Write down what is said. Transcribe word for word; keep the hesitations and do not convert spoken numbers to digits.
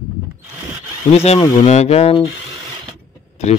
Ini saya menggunakan driver.